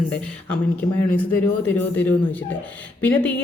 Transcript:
അമ്മ എനിക്ക് മയോണൈസ് തരുമോ തരുമോ തരുമോ എന്ന് വെച്ചിട്ട്. പിന്നെ തീരെ.